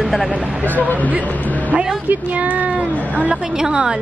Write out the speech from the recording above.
Talaga lahat. Ay, ang cute niyan. Ang laki niya nga.